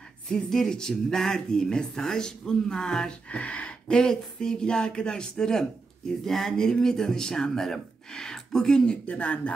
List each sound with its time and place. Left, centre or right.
0.3 s speech: centre
3.3 s speech: left
3.8 s speech: centre
9.0 s speech: left